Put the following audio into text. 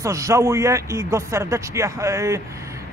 Żałuję i go serdecznie.